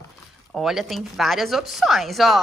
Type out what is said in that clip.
Olha, tem várias opções, ó.